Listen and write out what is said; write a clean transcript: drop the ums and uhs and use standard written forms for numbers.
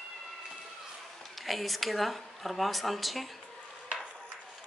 هقيس كده 4 سنتي.